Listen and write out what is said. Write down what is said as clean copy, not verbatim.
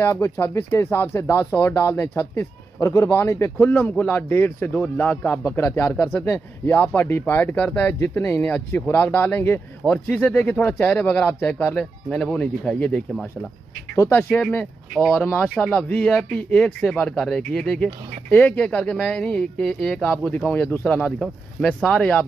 आपको 26 के हिसाब से 10 और डाल दें 36, और कुर्बानी पे खुल्लम खुला 1.5 से 2 लाख का आप बकरा तैयार कर सकते हैं। ये आप पर डिपेंड करता है जितने इन्हें अच्छी खुराक डालेंगे। और चीज़ें देखिए, थोड़ा चेहरे वगैरह आप चेक कर ले, मैंने वो नहीं दिखाई। ये देखिए माशाल्लाह तोता शेप में और माशाल्लाह VIP एक से बढ़ कर रहे। ये देखिए एक एक करके, मैं नहीं कि एक आपको दिखाऊं या दूसरा ना दिखाऊं, मैं सारे आप।